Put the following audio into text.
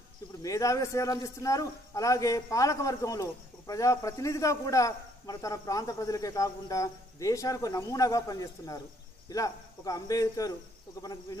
ఇప్పుడు మేధావిగా సేవలు అందిస్తున్నారు. అలాగే పాలక వర్గంలో ఒక ప్రజాప్రతినిధిగా కూడా మన తన ప్రాంత ప్రజలకే కాకుండా దేశానికి ఒక నమూనాగా పనిచేస్తున్నారు. ఇలా ఒక అంబేద్కర్ ఒక మనకు.